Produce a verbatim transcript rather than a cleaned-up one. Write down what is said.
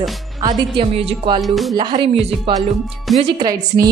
Aditya music వాళ్ళు, Lahari music వాళ్ళు music రైట్స్ని.